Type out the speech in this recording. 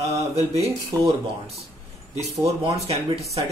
will be 4 bonds. These 4 bonds can be